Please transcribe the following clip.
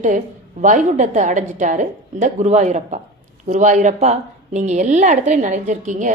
வைகுண்டத்தை அடைஞ்சிட்டாரு இந்த குருவாயூரப்பா. குருவாயூரப்பா, நீங்க எல்லா இடத்துலையும் நிறைஞ்சிருக்கீங்க.